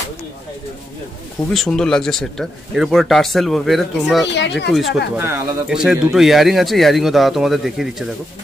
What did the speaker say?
খুবই সুন্দর লাগছে সেটটা। এর উপরে টার্সেল বেড়ে তোমরা যে কেউ ইউজ করতে পারো। এর সাথে দুটো ইয়ারিং আছে, ইয়ারিংও দাদা তোমাদের দেখিয়ে দিচ্ছে দেখো।